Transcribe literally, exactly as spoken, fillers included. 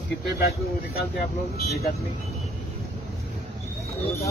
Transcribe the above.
कितने बैग निकालते हैं आप लोग एक आदमी?